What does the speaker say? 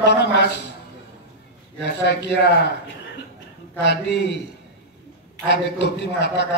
Emas, ya saya kira tadi ada Tuti mengatakan.